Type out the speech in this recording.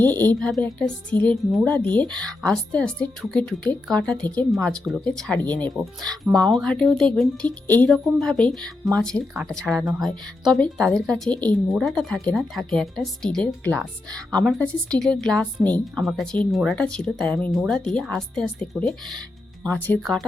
এইভাবে একটা স্টিলের নোড়া দিয়ে আস্তে আস্তে ঠুকে ঠুকে কাঁটা থেকে মাছগুলোকে ছাড়িয়ে নেব। মাওয়াঘাটেও দেখবেন ঠিক এই রকমভাবেই মাছের কাঁটা ছাড়ানো হয়, তবে তাদের কাছে এই নোড়াটা থাকে না, থাকে একটা স্টিলের গ্লাস। আমার কাছে স্টিলের গ্লাস নেই, আমার কাছে এই নোড়াটা ছিল, তাই আমি নোড়া দিয়ে আস্তে আস্তে করে মাছের কাঁটা।